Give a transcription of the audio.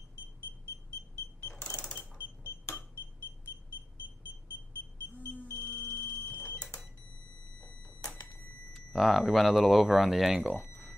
We went a little over on the angle.